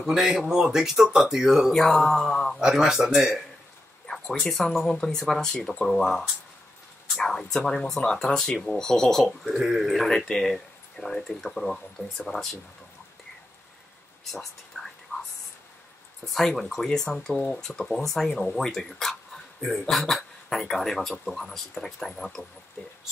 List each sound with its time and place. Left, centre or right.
0.0 s speech: centre
1.7 s speech: centre
2.6 s speech: centre
4.1 s speech: centre
9.6 s speech: centre
14.7 s whispering: centre
15.1 s whispering: left
16.3 s speech: centre